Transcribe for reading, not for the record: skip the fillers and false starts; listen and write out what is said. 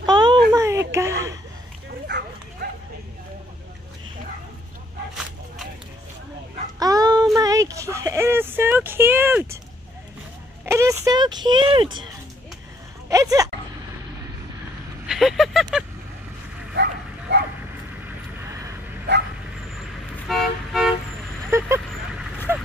Oh my God. Oh my, it is so cute. It is so cute. It's a